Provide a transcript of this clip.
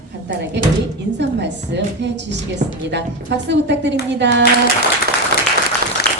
간단하게 우리 인사 말씀 해주시겠습니다. 박수 부탁드립니다.